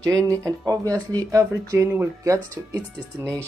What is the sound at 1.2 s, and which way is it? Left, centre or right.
Speech, right.